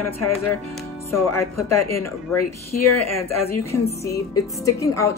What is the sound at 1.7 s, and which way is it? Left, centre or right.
Speech, left.